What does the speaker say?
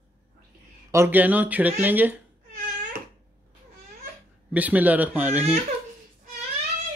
Oregano छिड़क लेंगे। बिस्मिल्लाहिर्रहमानिर्रहीम।